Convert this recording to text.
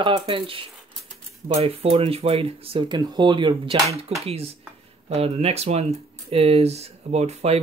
Half inch by 4 inch wide, so it can hold your giant cookies. The next one is about 5.